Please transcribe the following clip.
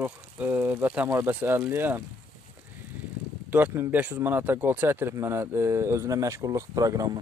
Vətən müharibəsi əlilliyəm. 4500 manata qol çəkdirib mənə özünə məşğulluq proqramı.